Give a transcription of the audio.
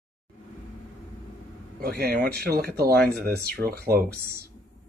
Okay, I want you to look at the lines of this real close.